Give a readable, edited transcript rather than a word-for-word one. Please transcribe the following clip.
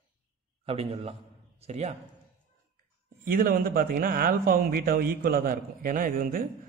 அப்படின்னு சொல்லலாம். சரியா? இதில் வந்து பார்த்தீங்கன்னா ஆல்ஃபாவும் பீட்டாவும் ஈக்குவலாக தான் இருக்கும். ஏன்னா இது வந்து